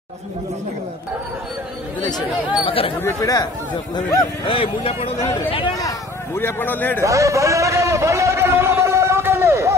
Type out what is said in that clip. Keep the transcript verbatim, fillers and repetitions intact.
మూడు చెప్పాడా? మూడు చెప్పండి, మూడు చెప్పండి.